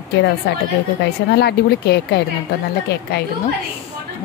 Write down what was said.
പിറ്റേ ദിവസമായിട്ട് കേക്ക് കഴിച്ചത്. നല്ല അടിപൊളി കേക്കായിരുന്നു കേട്ടോ, നല്ല കേക്കായിരുന്നു.